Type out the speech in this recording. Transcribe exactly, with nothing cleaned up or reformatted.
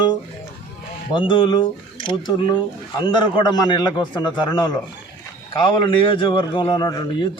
బంధువులు, కూతుర్లు అందరూ కూడా మన ఇళ్ళకు వస్తున్న తరుణంలో కావలి నియోజకవర్గంలో ఉన్నటువంటి యూత్.